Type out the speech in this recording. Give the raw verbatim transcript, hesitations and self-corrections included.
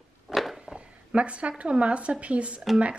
Max Factor Masterpiece Max.